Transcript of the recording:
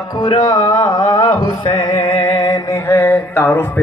कुरान हुसैन है। तारुफ।